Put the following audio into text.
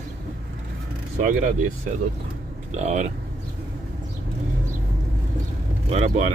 Só agradeço, cê é louco. Que da hora. Bora, bora.